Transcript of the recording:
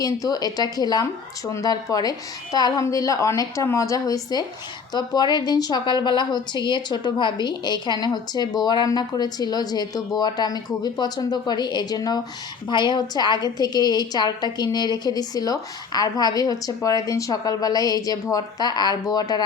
কিন্তু এটা খেলাম সন্ধ্যার পরে। তো আলহামদুলিল্লাহ অনেকটা মজা হয়েছে। তো পরের দিন সকালবেলা হচ্ছে গিয়ে ছোট ভাবি এইখানে হচ্ছে বোয়া রান্না করেছিল। যেহেতু বোয়াটা আমি খুবই পছন্দ করি, এই জন্য ভাইয়া হচ্ছে আগে থেকে এই চালটা কিনে রেখে দিছিল। আর ভাবি হচ্ছে পরের দিন সকালবেলায় এই যে ভর্তা আর বোয়াটা।